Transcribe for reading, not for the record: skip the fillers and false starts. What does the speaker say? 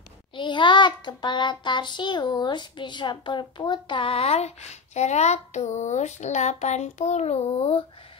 Lihat, kepala Tarsius bisa berputar 180.